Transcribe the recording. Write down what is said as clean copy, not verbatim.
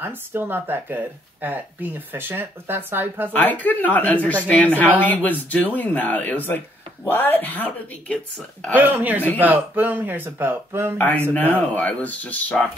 I'm still not that good at being efficient with that side puzzle. I could not understand how he was doing that. It was like, what? How did he get so... Boom, here's a boat. Boom, here's a boat. Boom, here's a boat. I know. I was just shocked.